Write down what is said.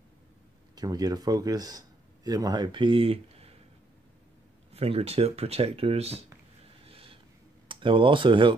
Can we get a focus? MIP fingertip protectors. That will also help.